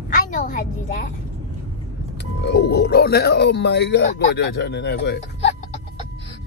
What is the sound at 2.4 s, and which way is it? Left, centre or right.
Speech, left.